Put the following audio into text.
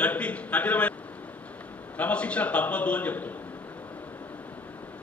గట్టి కఠినమైన క్రమశిక్షణ తప్పద్దు అని చెప్తున్నాం.